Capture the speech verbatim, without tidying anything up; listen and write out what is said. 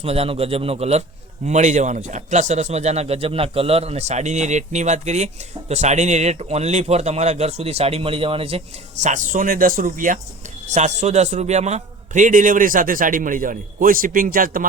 મજાનો ગજબનો કલર મળી જવાનો છે. આટલા સરસ મજાના ગજબના કલર અને સાડીની રેટની વાત કરીએ તો સાડીની rate only for તમારા ઘર સુધી સાડી મળી જવાની છે સાતસો ને દસ રૂપિયા. સાતસો દસ રૂપિયામાં ફ્રી ડિલિવરી સાથે સાડી મળી જવાની, કોઈ શિપિંગ ચાર્જ તમારે.